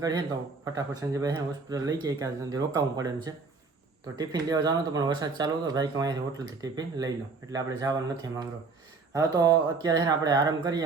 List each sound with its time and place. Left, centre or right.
0.0 s speech: centre
4.2 s speech: centre